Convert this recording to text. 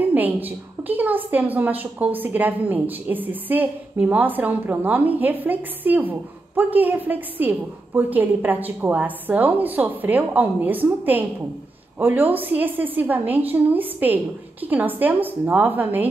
Gravemente. O que que nós temos no machucou-se gravemente? Esse C me mostra um pronome reflexivo. Por que reflexivo? Porque ele praticou a ação e sofreu ao mesmo tempo. Olhou-se excessivamente no espelho. O que que nós temos? Novamente.